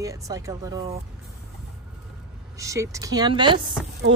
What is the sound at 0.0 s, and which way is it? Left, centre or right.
Speech, centre.